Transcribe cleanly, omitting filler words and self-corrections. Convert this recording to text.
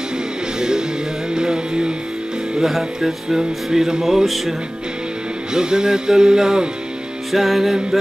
Baby, I love you with a heart that's filled with sweet emotion. Looking at the love shining.